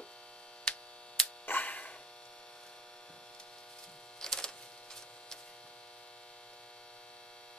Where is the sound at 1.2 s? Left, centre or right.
Left.